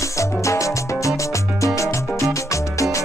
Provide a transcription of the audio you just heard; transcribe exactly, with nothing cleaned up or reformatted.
(no speech)